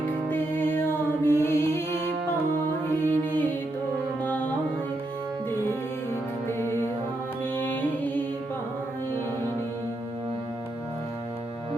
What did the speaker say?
দেখতে আমি পাইনি তোমায়, দেখতে আমি পাইনি।